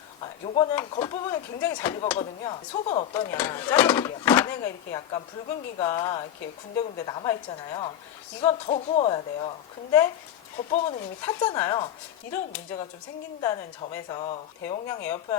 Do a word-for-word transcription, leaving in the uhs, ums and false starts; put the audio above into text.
아, 요거는 겉부분은 굉장히 잘 익었거든요. 속은 어떠냐 잘라볼게요. 안에가 이렇게 약간 붉은기가 이렇게 군데군데 남아있잖아요. 이건 더 구워야 돼요. 근데 겉부분은 이미 탔잖아요. 이런 문제가 좀 생긴다는 점에서 대용량 에어프라이어.